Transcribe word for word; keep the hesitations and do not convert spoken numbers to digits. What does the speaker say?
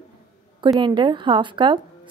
Coriander half cup.